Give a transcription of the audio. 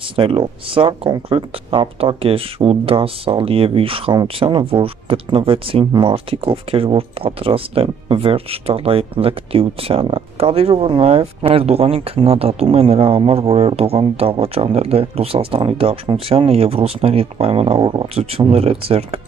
Սա կոնկրետ ապտակ էր ու դաս Ալիևի իշխանությանը, որ գտնվեցին մարդիկ, ովքեր որ պատրաստ են վերջ տալ այդ լկտիությանը։ Կադիրովը նաև Էրդողանին քննադատում է նրա համար, որ Էրդողանը դավաճանել է Ռուսաստանի Դաշնությանը և ռուսների հետ պայմանավորվածություններ է ձեռք։